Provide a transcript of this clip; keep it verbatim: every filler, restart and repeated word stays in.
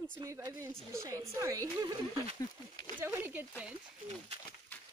To move over into the shade. Sorry. I don't want to get burnt.